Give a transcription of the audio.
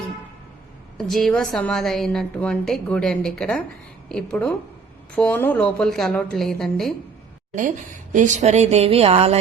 జీవ సమాధి అయినటువంటి గుడి అండి ఇక్కడ. ఇప్పుడు ఫోను లోపలికి అలౌట్ లేదండి. ఈశ్వరీదేవి ఆలయం.